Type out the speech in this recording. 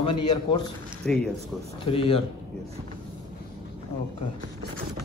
How many year course? 3 years course. 3 year. Yes. Okay.